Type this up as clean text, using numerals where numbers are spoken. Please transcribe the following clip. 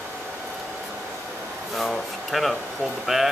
Now, if you kind of hold the back.